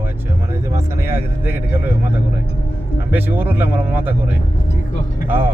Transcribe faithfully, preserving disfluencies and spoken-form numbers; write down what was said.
আচ্ছা, মানে এই যে মাঝখানে ইয়া দেখে গেল মাথা ঘুরায়। আমি বেশি উপর উঠলে আমার মাথা ঘুরায়। হ্যাঁ।